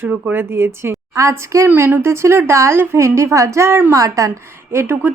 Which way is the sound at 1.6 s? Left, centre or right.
Right.